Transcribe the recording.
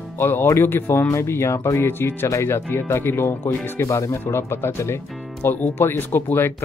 और ऑडियो की फॉर्म में भी यहाँ पर ये चीज़ चलाई जाती है ताकि लोगों को इसके बारे में थोड़ा पता चले। और ऊपर इसको पूरा एक